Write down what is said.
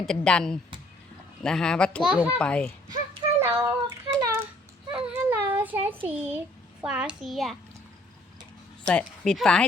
จะดัน นะคะวัตถุลงไป ถ้าเราใช้สีฝาสีอ่ะ ใส่ปิดฝาให้